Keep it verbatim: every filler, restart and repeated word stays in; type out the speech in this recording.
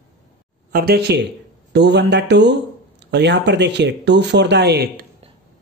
अब देखिए to one the two और यहाँ पर देखिए to four the eight.